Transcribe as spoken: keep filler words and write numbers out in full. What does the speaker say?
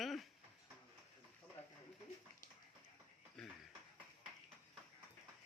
ธรรมดาจะให้มัน